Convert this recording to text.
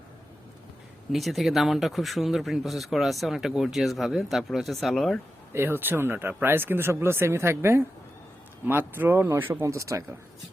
নিচে থেকে দামানটা খুব সুন্দর প্রিন্ট প্রসেস করা আছে, অনেকটা গর্জিয়াস ভাবে। তারপর হচ্ছে সালোয়ার, এ হচ্ছে ওড়নাটা। প্রাইস কিন্তু সবগুলো সেমই থাকবে, মাত্র 950 টাকা।